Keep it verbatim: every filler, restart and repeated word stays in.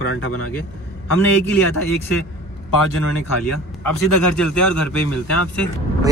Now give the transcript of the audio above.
परांठा बना के। हमने एक ही लिया था, एक से पांच जनों ने खा लिया। अब सीधा घर चलते हैं और घर पे ही मिलते हैं आपसे।